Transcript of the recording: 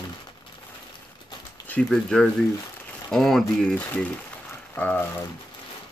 Cheapest jerseys on DHgate.